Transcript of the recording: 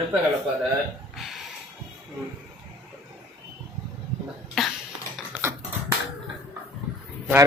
கலப்பாத. வேற.